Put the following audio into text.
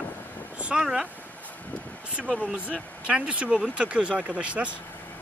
Sonra sübabımızı kendi sübabını takıyoruz arkadaşlar.